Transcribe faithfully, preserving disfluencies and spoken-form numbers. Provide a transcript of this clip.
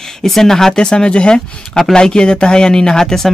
इसे नहाते समय जो है अप्लाई किया जाता है, यानी नहाते समय।